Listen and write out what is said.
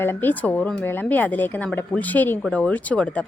വിളമ്പി ചോറും വിളമ്പി അതിലേക്ക് നമ്മുടെ പുളിശ്ശേരിയും കൂടെ ഒഴിച്ചു കൊടുത്തപ്പോൾ.